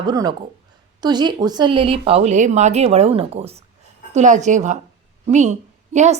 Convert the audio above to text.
घाबरू नको. तुझी उचललेली पाऊले मागे वळवू नकोस. तुला जेव्हा मी या.